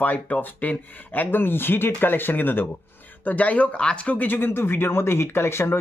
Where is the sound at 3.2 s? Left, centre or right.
Left.